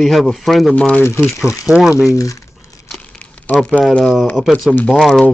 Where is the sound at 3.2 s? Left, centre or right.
Centre.